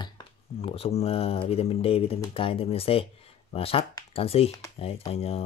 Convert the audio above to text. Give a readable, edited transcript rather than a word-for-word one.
Bổ sung vitamin D, vitamin K, vitamin C và sắt, canxi. Đấy, cho.